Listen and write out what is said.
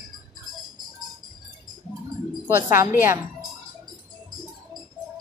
กดสามเหลี่ยม